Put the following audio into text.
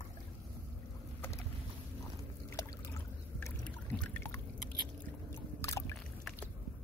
(no speech)